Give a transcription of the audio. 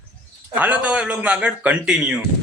હાલો તો હવે વ્લોગમાં આગળ કન્ટિન્યુ.